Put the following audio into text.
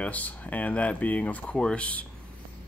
And that being, of course,